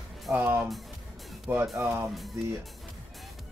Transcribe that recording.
But the